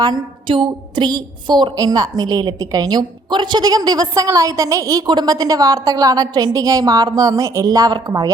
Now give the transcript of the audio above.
1 2 3 4 എന്ന നിലയിലെത്തിക്കഴിഞ്ഞു. കുറച്ചധികം ദിവസങ്ങളായി തന്നെ ഈ കുടുംബത്തിന്റെ വാർത്തകളാണ് ട്രെൻഡിംഗായി മാറുന്നതെന്ന് എല്ലാവർക്കും അറിയാം.